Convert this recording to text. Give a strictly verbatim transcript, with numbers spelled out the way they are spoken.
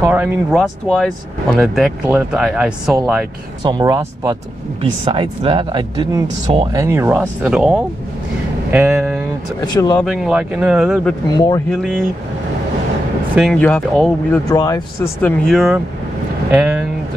Car. I mean, rust wise, on the decklet I, I saw like some rust, but besides that I didn't saw any rust at all. And if you're loving like in a little bit more hilly thing, you have all-wheel drive system here. And